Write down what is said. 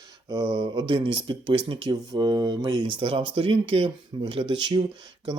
Один із підписників моєї інстаграм-сторінки, глядачів каналу.